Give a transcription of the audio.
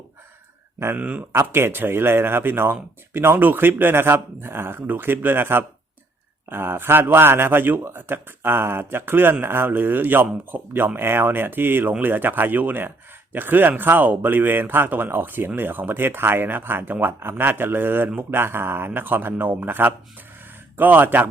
นั้นอัปเกรดเฉยเลยนะครับ พี่น้องพี่น้องดูคลิปด้วยนะครับดูคลิปด้วยนะครับ คาดว่านะพายุ จะเคลื่อนหรือหย่อมหย่อมแอลเนี่ยที่หลงเหลือจากพายุเนี่ยจะเคลื่อนเข้าบริเวณภาคตะวันออกเฉียงเหนือของประเทศไทยนะผ่านจังหวัดอำนาจเจริญ มุกดาหาร นครพนมนะครับ ก็จาก